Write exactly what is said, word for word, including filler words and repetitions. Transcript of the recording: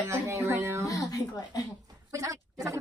That game right now. I quit.